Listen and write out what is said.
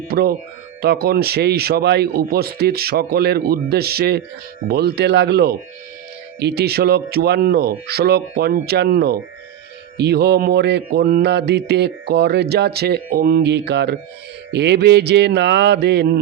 বিপ্র তখন সেই সবাই উপস্থিত সকলের উদ্দেশ্যে বলতে লাগল। ইতি শ্লোক 54, শ্লোক 55। ইহ মোরে কন্যা দিতে কর যাছে অঙ্গীকার, এবে যে না দেন।